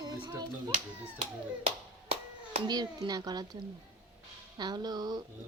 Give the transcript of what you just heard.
বিরক্তি না করার জন্য, না হলেও।